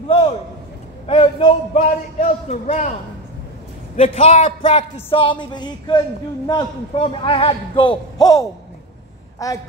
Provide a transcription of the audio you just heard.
Glory. There was nobody else around. The chiropractor saw me, but he couldn't do nothing for me. I had to go home. I